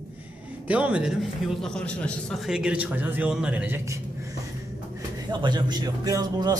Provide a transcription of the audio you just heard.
Devam edelim. Yolda karşılaşırsak ya geri çıkacağız ya onlar inecek. Yapacak bir şey yok. Biraz burası.